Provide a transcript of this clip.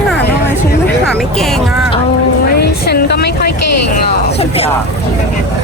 หาหน่อยฉันหาไม่เก่งอ่ะ โอ้ยฉันก็ไม่ค่อยเก่งหรอก ฉันเปลี่ยน